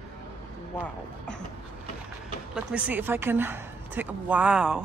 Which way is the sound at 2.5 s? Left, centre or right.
Centre.